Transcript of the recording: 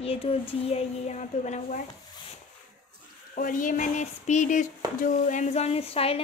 ये जो जी है ये यहाँ पे बना हुआ है। और ये मैंने स्पीड जो अमेज़ॉन स्टाइल है।